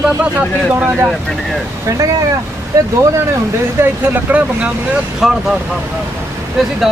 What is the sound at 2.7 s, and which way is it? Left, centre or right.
Speech, right.